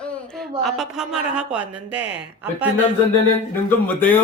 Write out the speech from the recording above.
아빠 파마를 하고 왔는데 아빠는 베트남 선대는 이런 건 못해요.